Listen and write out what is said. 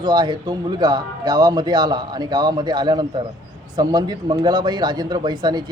जो आहे तो मुलगा गावामध्ये आला आणि गावामध्ये आल्यानंतर संबंधित मंगलाबाई राजेंद्र बैसाने जी.